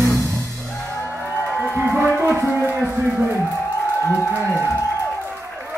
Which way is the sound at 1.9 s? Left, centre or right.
Right.